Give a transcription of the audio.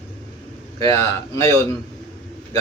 Kaya ngayon,